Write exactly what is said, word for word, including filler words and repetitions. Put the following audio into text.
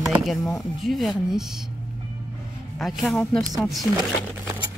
On a également du vernis à quarante-neuf centimes.